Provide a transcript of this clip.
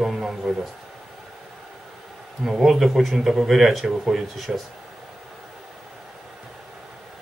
Он нам выдаст. Но воздух очень такой горячий выходит сейчас.